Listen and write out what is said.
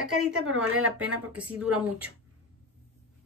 Está carita, pero vale la pena porque sí dura mucho.